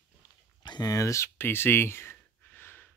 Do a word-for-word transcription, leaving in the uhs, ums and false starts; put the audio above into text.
Yeah, this P C.